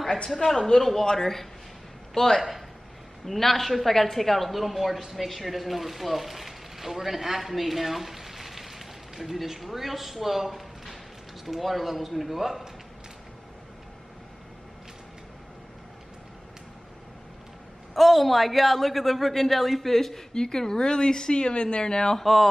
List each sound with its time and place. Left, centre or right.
0.3 s a woman's voice: centre
0.6 s a woman's voice: centre
17.9 s a woman's voice: centre
20.3 s speech: left
22.2 s a woman's voice: centre